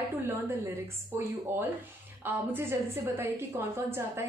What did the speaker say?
To learn the lyrics for you all. मुझे जल्दी से बताइए कि कौन कौन चाहता है।